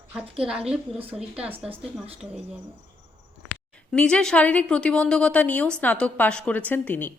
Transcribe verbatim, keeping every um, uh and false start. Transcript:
হাতকে রাখলে পুরো শরীরটা আস্তে আস্তে নষ্ট হয়ে যাবে। নিজের শারীরিক প্রতিবন্ধকতা নিয়েও স্নাতক পাশ করেছেন তিনি।